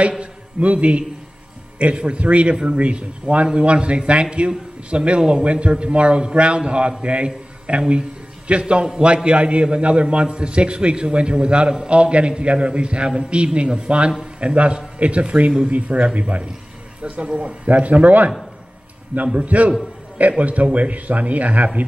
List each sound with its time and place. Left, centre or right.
0.2 s a man's voice: right